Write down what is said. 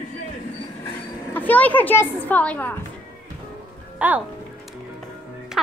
I feel like her dress is falling off. Oh.